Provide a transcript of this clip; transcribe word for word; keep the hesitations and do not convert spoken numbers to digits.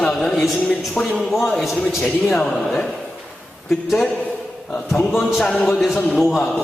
나오잖아요. 예수님의 초림과 예수님의 재림이 나오는데 그때 어, 경건치 않은 것에 대해서 no하고.